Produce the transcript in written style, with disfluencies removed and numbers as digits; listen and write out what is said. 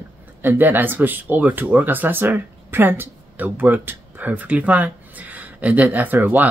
And then I switched over to OrcaSlicer, print, it worked perfectly fine. And then after a while,